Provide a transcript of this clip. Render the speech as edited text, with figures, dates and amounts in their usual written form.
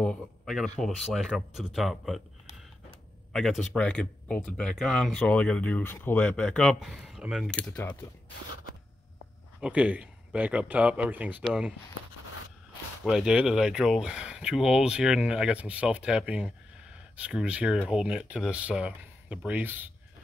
I gotta pull the slack up to the top, but I got this bracket bolted back on, so all I gotta do is pull that back up and then get the top done. Okay, back up top, everything's done. What I did is I drilled two holes here, and I got some self-tapping screws here holding it to this the brace.